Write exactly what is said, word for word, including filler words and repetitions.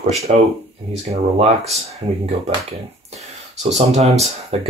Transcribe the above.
Pushed out, and he's gonna relax, and we can go back in. So sometimes that